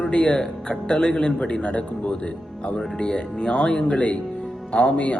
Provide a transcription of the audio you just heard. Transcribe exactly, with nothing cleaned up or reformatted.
அவருடைய கட்டளைகளின்படி நடக்கும்போது, அவருடைய நியாயங்களை ஆமே.